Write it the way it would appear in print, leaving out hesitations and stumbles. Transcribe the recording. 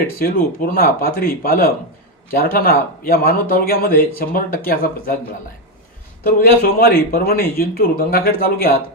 सेलू, पूर्णा, पाथरी, पालम, चारठाणा या मानवत तालुक्यामध्ये 100% असा प्रतिसाद मिळाला आहे. तर उद्या सोमवारी परभणी, जिंतूर, गंगाखेड तालुक्यात.